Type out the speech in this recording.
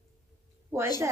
What is it?